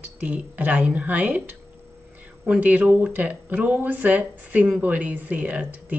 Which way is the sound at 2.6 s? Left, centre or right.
Right.